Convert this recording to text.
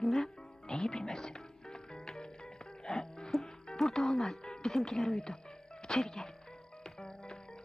Bilmem. Neyi bilmezsin? Burada olmaz, bizimkiler uyudu. İçeri gel.